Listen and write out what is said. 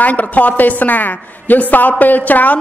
ងព្រះធម៌ទេសនា យើងសល់ពេលច្រើន។